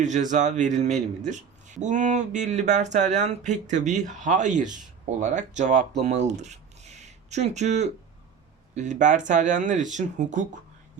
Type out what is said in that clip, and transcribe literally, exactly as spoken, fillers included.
Ceza verilmeli midir? Bunu bir libertaryen pek tabii hayır olarak cevaplamalıdır. Çünkü libertaryenler için hukuk